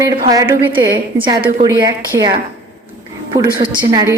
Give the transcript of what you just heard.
ভরাডুবিতে জাদুকরি এক খেয়া। পুরুষ হচ্ছে নারীর।